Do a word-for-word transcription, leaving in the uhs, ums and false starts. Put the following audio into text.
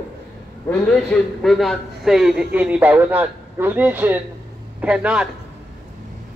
Religion will not save anybody. Will not. Religion cannot.